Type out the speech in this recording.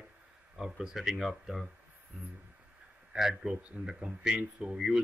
After setting up the ad groups in the campaign. So you will